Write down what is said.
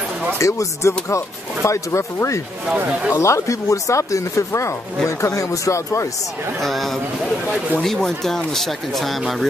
It was a difficult fight to referee. A lot of people would have stopped it in the fifth round when Cunningham was dropped twice. When he went down the second time, I